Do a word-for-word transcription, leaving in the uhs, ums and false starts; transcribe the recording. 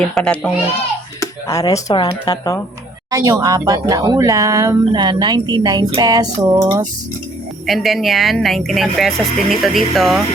Din pala tong ah, restaurant na to. Yung apat na ulam na ninety-nine pesos. And then yan, ninety-nine pesos din ito dito.